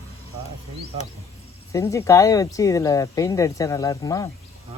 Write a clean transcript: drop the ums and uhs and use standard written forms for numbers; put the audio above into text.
செஞ்சு பார்ப்போம். செஞ்சு காய வச்சு இதில் பெயிண்ட் அடித்தா நல்லா இருக்குமா?